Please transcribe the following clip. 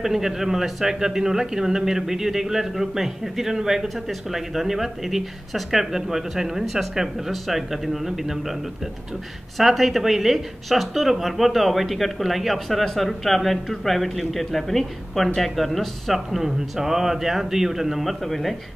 पनि गरेर मलाई सहयोग गरिदिनु होला, किन भन्दा मेरो भिडियो रेगुलर रूपमा हेरिदिरहनु भएको छ, त्यसको लागि धन्यवाद। यदि सब्सक्राइब गर्नुभएको छैन भने सब्सक्राइब गरेर सहयोग गरिदिनु हुन विनम्र अनुरोध गर्दछु। साथै तपाईँले सस्तो र भरपर्दो हवाई टिकटको लागि अप्सरासहरू travel and tour private लिमिटेडलाई पनि कन्ट्याक्ट गर्न सक्नुहुन्छ, जहाँ दुईवटा नम्बर तपाईँलाई।